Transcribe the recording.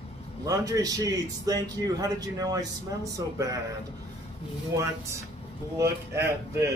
Laundry sheets, thank you. How did you know I smell so bad? What? Look at this.